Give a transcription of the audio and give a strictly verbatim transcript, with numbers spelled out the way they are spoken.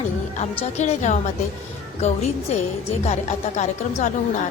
आणि आमच्या खेडेगावामध्ये गौरींचे जे कार्य आता कार्यक्रम चालू होणार.